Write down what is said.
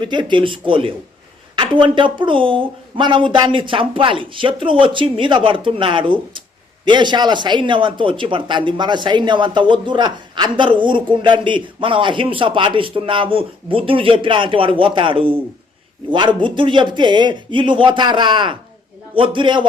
చెబితే తెలుసుకోలేవు. అటువంటప్పుడు మనము దాన్ని చంపాలి. శత్రువు వచ్చి మీద పడుతున్నాడు, దేశాల సైన్యం అంతా వచ్చి పడుతుంది. మన సైన్యం అంతా వద్దురా, అందరూ ఊరుకుండండి, మనం అహింస పాటిస్తున్నాము, బుద్ధుడు చెప్పినా అంటే వాడు పోతాడు. వాడు బుద్ధుడు చెప్తే వీళ్ళు పోతారా? వద్దురే.